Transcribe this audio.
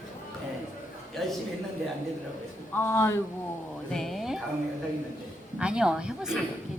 예, 열심히 했는데 안 되더라고요. 아이고, 네. 다음에 연락있는데. 아니요, 해보세요.